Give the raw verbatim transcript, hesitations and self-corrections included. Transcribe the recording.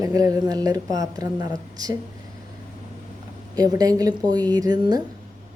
അല്ലെങ്കിൽ ഒരു നല്ലൊരു പാത്രം നിറച്ച് എവിടെയെങ്കിലും പോയി ഇരുന്ന്.